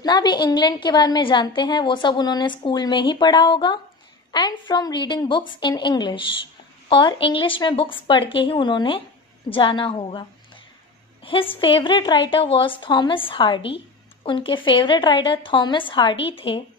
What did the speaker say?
जितना भी इंग्लैंड के बारे में जानते हैं वो सब उन्होंने स्कूल में ही पढ़ा होगा। And from reading books in English, और इंग्लिश में बुक्स पढ़ के ही उन्होंने जाना होगा। His favourite writer was Thomas Hardy. उनके फेवरेट राइटर थॉमस हार्डी थे।